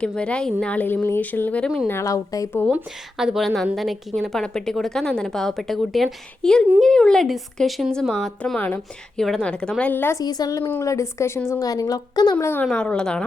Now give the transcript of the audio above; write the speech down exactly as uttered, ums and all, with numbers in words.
വരിക, ഇന്നാൾ എലിമിനേഷനിൽ വരും, ഇന്നാൾ ഔട്ടായി പോവും, അതുപോലെ നന്ദനയ്ക്ക് ഇങ്ങനെ പണപ്പെട്ടി കൊടുക്കാം, നന്ദന പാവപ്പെട്ട കുട്ടിയാണ്, ഈ ഇങ്ങനെയുള്ള ഡിസ്കഷൻസ് മാത്രമാണ് ഇവിടെ നടക്കുന്നത്. നമ്മളെല്ലാ സീസണിലും ഇങ്ങനെയുള്ള ഡിസ്കഷൻസും കാര്യങ്ങളൊക്കെ നമ്മൾ കാണാറുള്ളതാണ്.